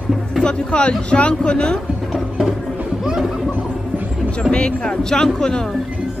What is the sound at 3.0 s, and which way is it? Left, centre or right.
Music, centre.